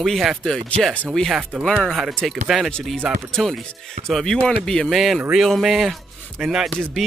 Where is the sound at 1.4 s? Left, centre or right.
Right.